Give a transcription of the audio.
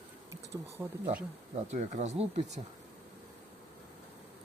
Як то виходить вже. Да, то якраз лупиться.